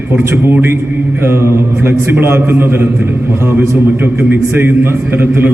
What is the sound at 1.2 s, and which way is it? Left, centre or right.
A man's voice, right.